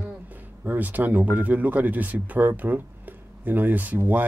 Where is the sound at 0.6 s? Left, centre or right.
Right.